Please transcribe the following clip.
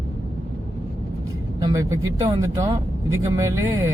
நம்ம இப்போ கிட்ட வந்துட்டோம். இதுக்கு மேலே.